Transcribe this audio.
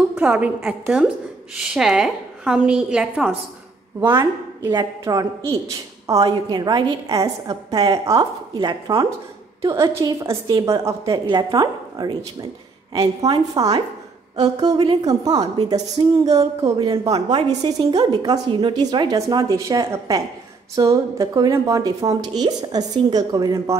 Chlorine atoms share how many electrons? One electron each, or you can write it as a pair of electrons to achieve a stable octet electron arrangement. And point 5, a covalent compound with a single covalent bond. Why we say single? Because you notice, right, just now they share a pair. So the covalent bond they formed is a single covalent bond.